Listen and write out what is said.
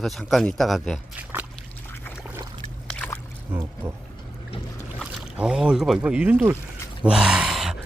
그래서 잠깐 있다가 돼. 또. 이거 봐, 이거 봐. 이런 돌. 와.